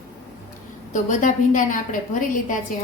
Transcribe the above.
તો બધા ભીંડાને આપણે ભરી લીધા છે.